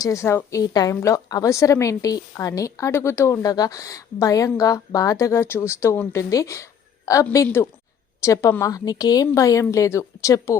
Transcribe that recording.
చేసావు? ఈ టైంలో అవసరమేంటి అని అడుగుతూ ఉండగా భయంగా బాధగా చూస్తూ ఉంటుంది బిందు. చెప్పమ్మా, నీకేం భయం లేదు, చెప్పు.